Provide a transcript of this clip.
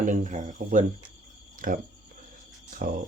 15 ของเพิ่นครับ เขา